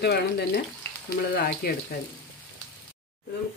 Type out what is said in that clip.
വേണം തന്നെ നമ്മളത് ആക്കിയെടുക്കാൻ. നമുക്ക്.